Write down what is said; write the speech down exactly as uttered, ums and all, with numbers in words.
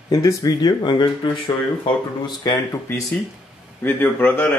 In this video, I'm going to show you how to do scan to P C with your brother.